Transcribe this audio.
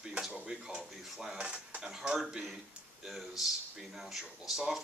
B is what we call B flat, and hard B is B natural. Well, soft